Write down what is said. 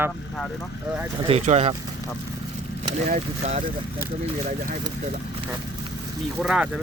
บ ทาด้วยเนาะ เออให้ ถือช่วยครับ อันนี้ให้ศึกษาด้วยกันมันก็ไม่มีอะไรจะให้พวกเธอละ มีโคราชใช่ไหม